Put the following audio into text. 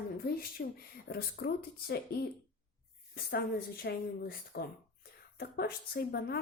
Вищим, розкрутиться і стане звичайним листком. Також цей банан.